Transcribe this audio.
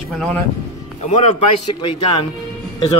On it. And what I've basically done is